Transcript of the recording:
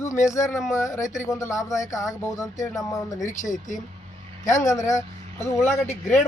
ಇದು ಮೇಜರ್ ನಮ್ಮ ರೈತರಿಗೆ ಒಂದು ಲಾಭದಾಯಕ ಆಗಬಹುದು ಅಂತೇಳಿ ನಮ್ಮ ಒಂದು ನಿರೀಕ್ಷೆ ಐತಿ. ಹೆಂಗಂದ್ರೆ ಅದು ಉಳ್ಳಾಗಡ್ಡಿ ಗ್ರೇಡ್.